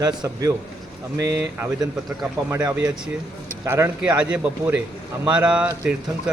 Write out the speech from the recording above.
સભ્યો અમે આવેદનપત્રક આપવા માટે આવ્યા છીએ, કારણ કે આજે બપોરે અમારા તીર્થંકર.